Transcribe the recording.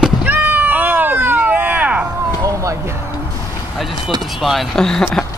Oh yeah! Oh my God. I just flipped the spine.